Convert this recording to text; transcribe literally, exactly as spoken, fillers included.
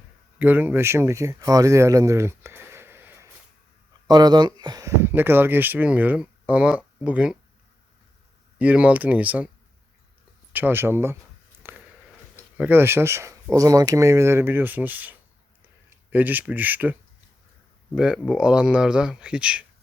Görün ve şimdiki hali değerlendirelim. Aradan ne kadar geçti bilmiyorum ama bugün yirmi altı Nisan Çarşamba. Arkadaşlar, o zamanki meyveleri biliyorsunuz. Eciş bücüştü ve bu alanlarda hiç